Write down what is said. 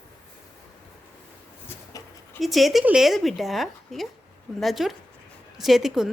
ఈ చేతికి లేదు బిడ్డ, ఇక ఉందా చూడు, చేతికి ఉందా?